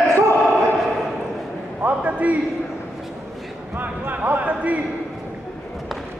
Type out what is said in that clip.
Off the tee. Off the tee.